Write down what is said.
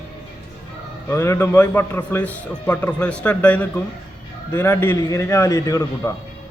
അപ്പോൾ അങ്ങനെ ഇടുമ്പോൾ ഈ ബട്ടർഫ്ലൈ സ്റ്റഡായി നിൽക്കും. ഇതിങ്ങനെ അടിയിൽ ഇങ്ങനെ ഞാലിയിട്ട് കിടക്കും കേട്ടോ.